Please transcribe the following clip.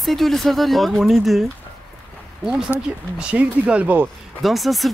Neydi öyle Serdar ya? Abi o neydi? Oğlum sanki şeydi galiba o. Dansın sırf.